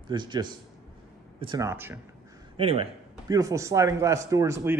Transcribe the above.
It's an option. Anyway, beautiful sliding glass doors lead.